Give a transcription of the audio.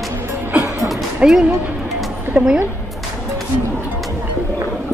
Ayun, oh. Kita mo yun?